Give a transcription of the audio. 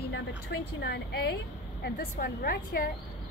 Number 29A, and this one right here.